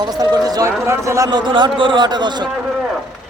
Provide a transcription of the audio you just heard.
অবস্থান করছি জয়পুরহাট জেলার নতুনহাট গরুহাটে দর্শক।